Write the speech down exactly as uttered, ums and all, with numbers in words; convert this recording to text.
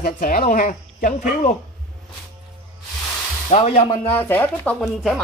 Sạch sẽ luôn ha, trắng phiếu luôn. Rồi bây giờ mình sẽ tiếp tục mình sẽ mở.